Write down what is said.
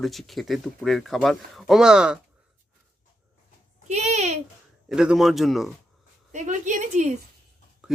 করেছি খেতে দুপুরের খাবার। ওমা, কি? এটা তোমার জন্য। এগুলো কি এনেছিস?